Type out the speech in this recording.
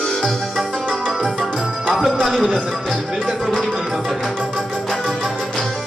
आप लोग ताली बजा सकते हैं, मिलकर प्रभु की महिमा करें।